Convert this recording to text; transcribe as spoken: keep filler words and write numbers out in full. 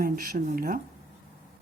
Менше нуля.